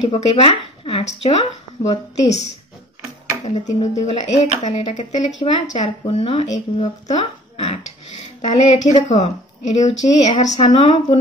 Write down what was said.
ଏଠି ପକେଇବା 8 ଚ 32, ତାହେଲେ 3 2 ଗଲା 1, ତାହେଲେ ଏଇଟା କେତେ ଲେଖିବା? 4.1 ବିଭକ୍ତ 8। ତାହେଲେ ଏଠି ଦେଖ, ଏଠି ହେଉଛି ଏହାର ସାନ।